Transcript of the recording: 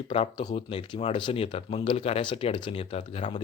प्राप्त होत नाहीत किंवा अडचणी येतात, मंगल कार्यासाठी अडचणी येतात, घरामध्ये.